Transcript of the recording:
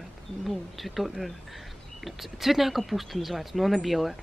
Ну, цветная капуста называется, но она белая.